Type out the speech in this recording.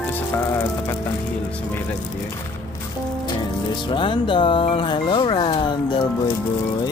Ito sa tapat ng hill sa may Red Deer. And there's Randall. Hello, Randall, boy boy.